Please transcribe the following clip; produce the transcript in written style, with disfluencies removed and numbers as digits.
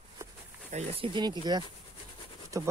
Ahí así tiene que quedar. Esto.